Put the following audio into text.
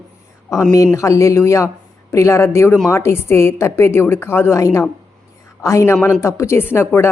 ఆమేన్, హల్లెలూయా. ప్రియులారా, దేవుడు మాట ఇస్తే తప్పే దేవుడు కాదు ఆయన. ఆయన మనం తప్పు చేసినా కూడా.